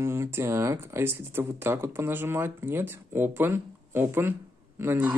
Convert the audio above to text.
Так, а если где-то вот так вот понажимать? Нет. Open, open. На нее.